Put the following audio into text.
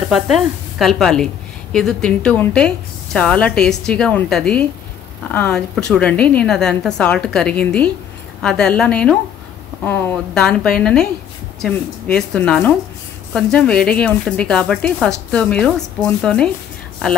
తర్వాత కలపాలి. ఇది తింటూ ఉంటే చాలా టేస్టీగా ఉంటుంది. ఇప్పుడు చూడండి, నేను అదంతా సాల్ట్ కరిగింది. అదల్లా నేను దానిపైననే వేస్తున్నాను. కొంచెం వేడిగా ఉంటుంది కాబట్టి ఫస్ట్ మీరు స్పూన్తోనే అలా.